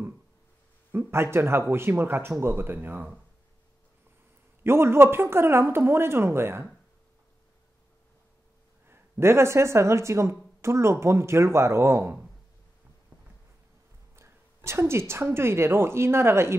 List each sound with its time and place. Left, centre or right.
0.9 s speech: right
4.6 s speech: right
8.8 s speech: right
14.1 s a woman's voice: right